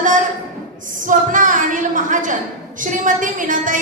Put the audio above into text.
Swapna Anil Mahajan, Shrimati Meenatai.